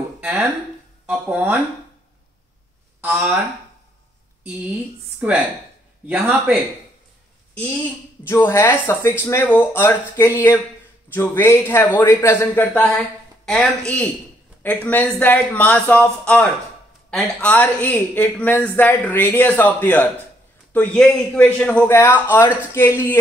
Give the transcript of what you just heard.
M upon R E square. यहां पे E जो है सफिक्स में वो अर्थ के लिए जो वेट है वो रिप्रेजेंट करता है। ME it means that mass of earth and RE it means that radius of the earth. तो ये इक्वेशन हो गया अर्थ के लिए।